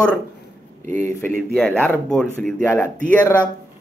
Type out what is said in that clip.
Feliz día del árbol, feliz día de la tierra.